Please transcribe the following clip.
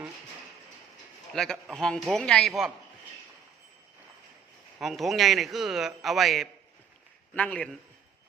แล้วก็ห้องโถงใหญ่พร้อม ห้องโถงใหญ่นี่คือเอาไว้นั่งเล่น